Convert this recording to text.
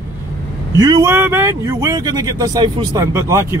You were, man. You were going to get the same fustan, but lucky.